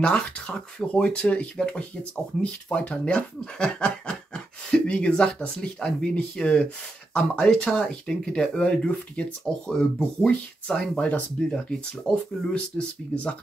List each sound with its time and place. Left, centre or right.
0.0 s speech: centre